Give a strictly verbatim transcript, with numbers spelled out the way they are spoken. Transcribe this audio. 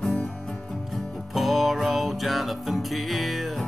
Well, poor old Jonathan Kidd.